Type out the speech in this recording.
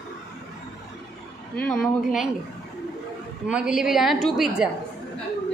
मम्मा को खिलाएंगे, मम्मा के लिए भी लाना 2 पिज्ज़ा।